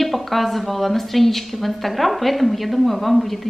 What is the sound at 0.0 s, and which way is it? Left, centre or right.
A woman's voice, centre.